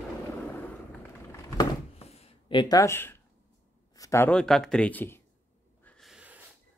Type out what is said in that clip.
Этаж второй как третий.